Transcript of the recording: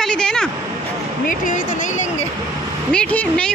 वाली देना। मीठी हुई तो नहीं लेंगे। मीठी नहीं।